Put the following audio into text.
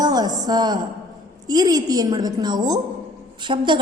ದವಸ. ಈ ರೀತಿ ಏನು ಮಾಡ್ಬೇಕು ನಾವು? ಶಬ್ದಗಳ.